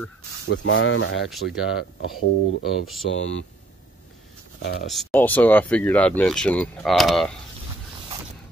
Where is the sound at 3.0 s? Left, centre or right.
Left.